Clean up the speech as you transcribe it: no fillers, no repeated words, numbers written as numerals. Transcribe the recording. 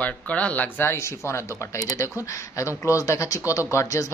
Work করা luxury শিফনের দোপাট্টা। এই যে দেখুন একদম ক্লোজ দেখাচ্ছি কত গর্জিয়াস।